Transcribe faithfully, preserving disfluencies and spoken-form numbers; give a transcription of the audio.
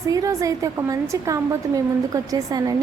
ఈ రోజు అయితే ఒక మంచి కాంబోతో మీ ముందుకు వచ్చేసానండి.